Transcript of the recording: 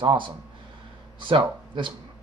Awesome. So this